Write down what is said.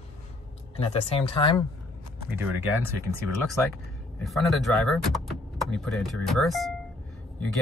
And at the same time, we do it again so you can see what it looks like. In front of the driver, when you put it into reverse, you get